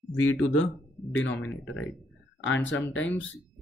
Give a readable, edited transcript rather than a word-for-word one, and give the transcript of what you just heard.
V to the denominator, right? And sometimes